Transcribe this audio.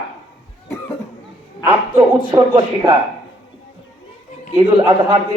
আত্ম উৎসর্গ শিখা। ঈদুল আজহার।